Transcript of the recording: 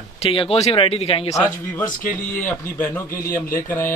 ठीक है, कौन सी वैरायटी दिखाएंगे सर? आज व्यूवर्स के लिए, अपनी बहनों के लिए हम लेकर आए।